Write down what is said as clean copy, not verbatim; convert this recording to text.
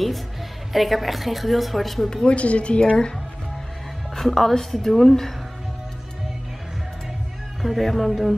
Niet. En ik heb er echt geen geduld voor. Dus mijn broertje zit hier van alles te doen. Wat ben je allemaal aan het doen?